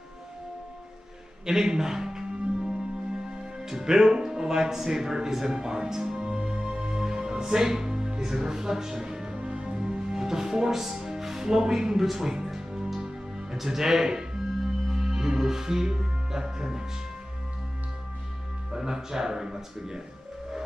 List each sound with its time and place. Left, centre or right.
1.4 s music: centre
12.1 s speech: centre
12.9 s music: centre
13.6 s speech: centre
14.9 s music: centre
18.7 s speech: centre